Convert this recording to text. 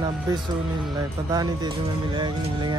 अब भी सो नहीं मिला है, पता नहीं तेजू में मिलेगा कि नहीं मिलेगा।